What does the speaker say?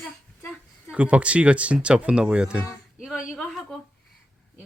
자, 그 박치기가 진짜 아팠나 봐요, 여하튼. 이거 하고.